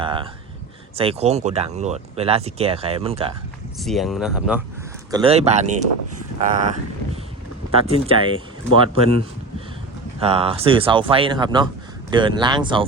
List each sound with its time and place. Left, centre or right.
0.0 s a sound: centre
0.9 s speech: centre
3.8 s speech: centre
5.1 s speech: centre
10.2 s speech: centre